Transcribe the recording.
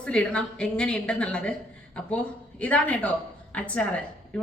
ഇടണം എങ്ങനെയുണ്ടെന്നുള്ളത്. അപ്പോൾ ഇതാണ് കേട്ടോ അച്ചാറ്.